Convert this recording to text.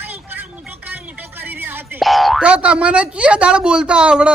કાળ મોટો કાળ મોટો કરી રહ્યા હતી. તો તમને ચિયા દાળ બોલતા આવડે?